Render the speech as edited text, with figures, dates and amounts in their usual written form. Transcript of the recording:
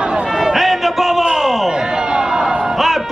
And above all, I